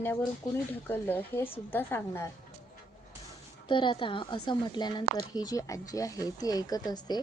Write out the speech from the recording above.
कुणी ढकललं हे सुद्धा सांगणार. तर आता असं म्हटल्यानंतर ही जी आजी आहे ती ऐकत असते.